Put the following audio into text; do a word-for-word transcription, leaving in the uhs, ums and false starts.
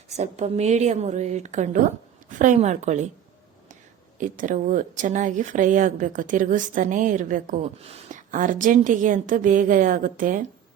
ಸ್ವಲ್ಪ ಮೀಡಿಯಮ್ ಉರಿ ಇಟ್ಕೊಂಡು ಫ್ರೈ ಮಾಡ್ಕೊಳ್ಳಿ. ಈ ಥರ ಚೆನ್ನಾಗಿ ಫ್ರೈ ಆಗಬೇಕು, ತಿರುಗಿಸ್ತಾನೇ ಇರಬೇಕು. ಅರ್ಜೆಂಟಿಗೆ ಅಂತೂ ಬೇಗ ಆಗುತ್ತೆ.